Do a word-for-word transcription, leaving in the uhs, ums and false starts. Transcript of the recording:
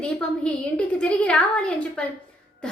దీపం ఈ ఇంటికి తిరిగి రావాలి అని చెప్పాను.